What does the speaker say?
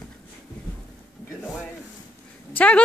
Getting away. Chad, go.